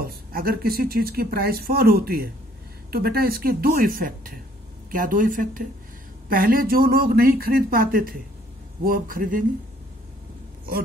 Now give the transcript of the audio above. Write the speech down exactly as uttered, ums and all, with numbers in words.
अगर किसी चीज की प्राइस फॉल होती है तो बेटा इसके दो इफेक्ट है। क्या दो इफेक्ट है? पहले जो लोग नहीं खरीद पाते थे वो अब खरीदेंगे, और।